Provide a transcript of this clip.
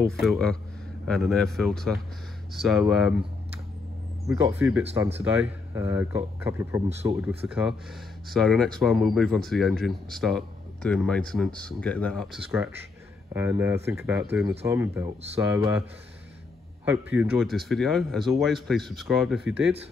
Oil filter and an air filter. So we've got a few bits done today, got a couple of problems sorted with the car. So the next one we'll move on to the engine, start doing the maintenance and getting that up to scratch, and think about doing the timing belt. So hope you enjoyed this video. As always, please subscribe if you did.